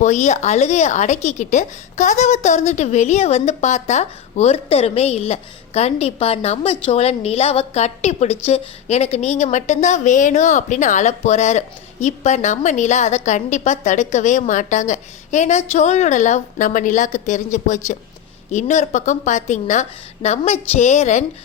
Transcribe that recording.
போய் அழுகையை அடக்கிக்கிட்டு கதவை திறந்துட்டு வெளியே வந்து பார்த்தா ஒருத்தருமே இல்லை. கண்டிப்பாக நம்ம சோழன் நிலாவை கட்டி பிடிச்சி எனக்கு நீங்கள் மட்டும்தான் வேணும் அப்படின்னு அழ போகிறாரு. இப்போ நம்ம நிலா அதை கண்டிப்பாக தடுக்கவே மாட்டாங்க. ஏன்னா சோழனோட லவ் நம்ம நிலாவுக்கு தெரிஞ்சு போச்சு. இன்னொரு பக்கம் பார்த்தீங்கன்னா நம்ம சேரன்.